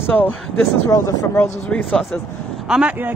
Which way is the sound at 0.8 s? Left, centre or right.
Left.